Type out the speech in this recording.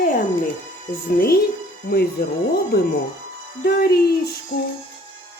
Темних. З них ми зробимо доріжку.